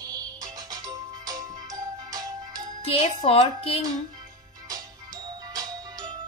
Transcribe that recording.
K for king.